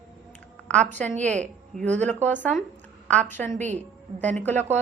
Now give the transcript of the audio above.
Option A యూదుల కోసం, option B ధనికుల కోసం.